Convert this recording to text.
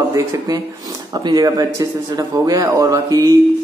आप देख सकते हैं अपनी जगह पे अच्छे से सेटअप हो गया है। और बाकी।